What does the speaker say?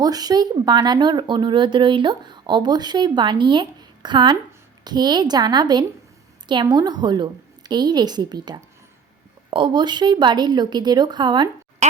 অবশ্যই বানানোর অনুরোধ রইল, অবশ্যই বানিয়ে খান, খেয়ে জানাবেন কেমন হলো এই রেসিপিটা। অবশ্যই বাড়ির লোকেদেরও খাওয়ান।